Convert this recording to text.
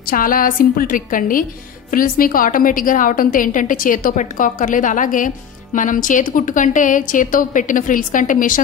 చాలా simple trick అండి. Frills మీకు ఆటోమేటిక్గా రావడంతో ఏంటంటే చేత్తో పెట్టుకోక్కర్లేదు. అలాగే మనం చేతి కుట్టు కంటే చేత్తో పెట్టిన ఫ్రిల్స్ కంటే మిషన్